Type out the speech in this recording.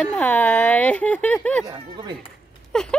Haic.